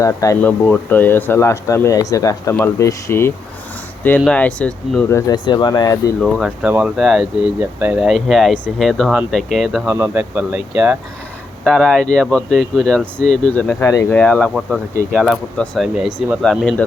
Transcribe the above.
টাইমে বহুত হয়ে গেছে, লাস্ট টাইমে আইসে কাস্টমার বেশি। তেন আইসে নুরেস আইসে বানায়া দিল কাস্টমারটা। আইসে এই যে একটা হে আইসে হে দোকান থেকে দোকানও দেখবার লাইকা তারা আইডিয়া বদ্ধ করে আলছি। দুজনে খাড়ি গয়ে আলাপ করতেছে, কে কে আলাপ করতেছে। আমি আইসি মতলব আমি।